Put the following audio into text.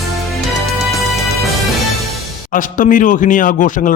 അഷ്ടമി രോഹിണി ആഘോഷങ്ങളുടെ.